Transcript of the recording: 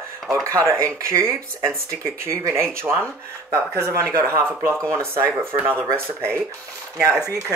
I would cut it in cubes and stick a cube in each one, but because I've only got a half a block, I want to save it for another recipe. Now, if you can